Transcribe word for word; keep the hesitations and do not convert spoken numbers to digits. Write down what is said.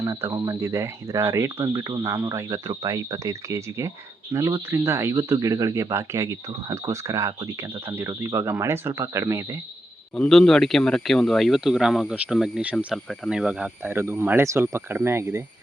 ತಗೊಂಬಂದಿದೆ. ಇದರ ರೇಟ್ ಬಂದುಬಿಟ್ಟು ನಾನ್ನೂರ ಐವತ್ತು ರೂಪಾಯಿ ಇಪ್ಪತ್ತೈದು ಕೆ ಜಿಗೆ. ನಲವತ್ತರಿಂದ ಐವತ್ತು ಗಿಡಗಳಿಗೆ ಬಾಕಿಯಾಗಿತ್ತು, ಅದಕ್ಕೋಸ್ಕರ ಹಾಕೋದಿಕ್ಕೆ ಅಂತ ತಂದಿರೋದು. ಇವಾಗ ಮಳೆ ಸ್ವಲ್ಪ ಕಡಿಮೆ ಇದೆ. ಒಂದೊಂದು ಅಡಿಕೆ ಮರಕ್ಕೆ ಒಂದು ಐವತ್ತು ಗ್ರಾಮ್ ಆಗುವಷ್ಟು ಮೆಗ್ನೀಷಿಯಂ ಸಲ್ಫೇಟನ್ನು ಇವಾಗ ಹಾಕ್ತಾ ಇರೋದು. ಮಳೆ ಸ್ವಲ್ಪ ಕಡಿಮೆ ಆಗಿದೆ.